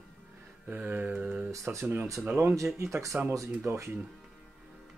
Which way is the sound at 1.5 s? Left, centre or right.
Right.